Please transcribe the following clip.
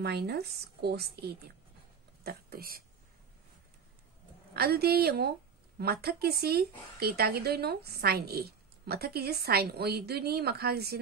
Minus cos A ꯅꯦ ꯇꯥꯔꯛꯇꯣꯏꯁꯦ। ꯑꯗꯨꯗꯤ ꯌꯦꯡꯉꯣ, ꯃꯊꯛꯀꯤꯁꯤ ꯀꯩ ꯇꯥꯈꯤꯗꯣꯏꯅꯣ? ꯁꯥꯏꯟ ꯑꯦ꯫ ꯃꯊꯛꯀꯤꯁꯤ ꯁꯥꯏꯟ ꯑꯣꯏꯗꯣꯏꯅꯤ, ꯃꯈꯥꯒꯤꯁꯤ।